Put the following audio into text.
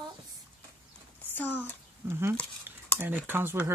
Saw. And it comes with her.